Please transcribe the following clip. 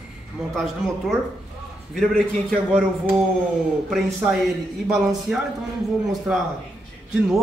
Montagem do motor. Virabrequim aqui agora eu vou prensar ele e balancear, então não vou mostrar de novo.